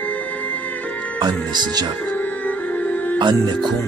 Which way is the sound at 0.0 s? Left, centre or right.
Left.